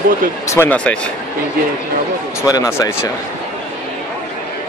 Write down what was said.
Посмотри на сайте. Посмотри на сайте.